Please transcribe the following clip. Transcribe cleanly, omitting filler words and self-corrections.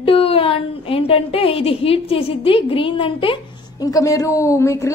ఏంటంటే ఇది హీట్ చేసిద్ది, గ్రీన్ అంటే ఇంకా మీరు మీకు.